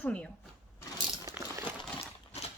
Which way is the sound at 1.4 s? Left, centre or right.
Right.